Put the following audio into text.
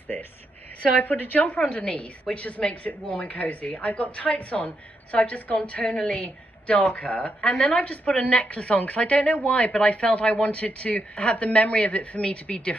This. So I put a jumper underneath, which just makes it warm and cozy. I've got tights on, so I've just gone tonally darker. And then I've just put a necklace on, because I don't know why, but I felt I wanted to have the memory of it for me to be different.